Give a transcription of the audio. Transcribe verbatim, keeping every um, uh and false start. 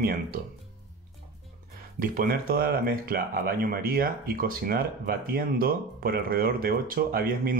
Disponer toda la mezcla a baño María y cocinar batiendo por alrededor de ocho a diez minutos.